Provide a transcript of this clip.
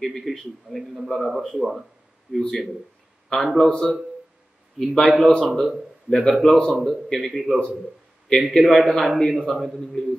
Chemical shoe അല്ലെങ്കിൽ നമ്മുടെ rubber shoe ആണ് യൂസ് ചെയ്യുന്നത്. ഹാൻഡ് ഗ്ലൗസ് ഇൻബൈ ഗ്ലൗസ് ഉണ്ട്, ലെതർ ഗ്ലൗസ് ഉണ്ട്, കെമിക്കൽ ഗ്ലൗസ് ഉണ്ട്. കെമിക്കലുമായിട്ട് ഹാൻഡിൽ ചെയ്യുന്ന സമയത്ത് നിങ്ങൾ യൂസ്